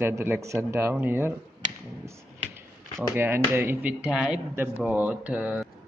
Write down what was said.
Set the Lexer down here. Okay, and if we type the bot.